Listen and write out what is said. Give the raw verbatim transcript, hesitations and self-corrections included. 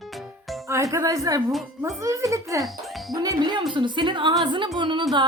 Arkadaşlar, bu nasıl bir filtre? Bu ne biliyor musunuz? Senin ağzını burnunu.